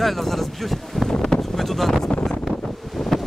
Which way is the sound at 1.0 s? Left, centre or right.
Centre.